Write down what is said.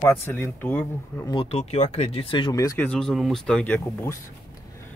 4 cilindros turbo, um motor que eu acredito seja o mesmo que eles usam no Mustang EcoBoost.